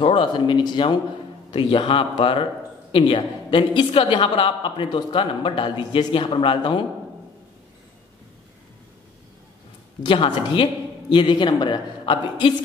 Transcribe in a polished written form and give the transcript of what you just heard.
थोड़ा सा मैं नीचे जाऊं तो यहाँ पर इंडिया। Then इसके बाद यहाँ पर आप अपने दोस्त का नंबर डाल दीजिए, जैसे कि यहाँ पर मैं डालता हूँ यहाँ से, ठीक है, ये देखिए नंबर है। अब इसके